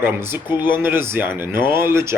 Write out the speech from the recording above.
Paramızı kullanırız yani. Ne olacak?